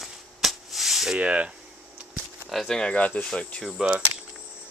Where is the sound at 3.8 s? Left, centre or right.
Right.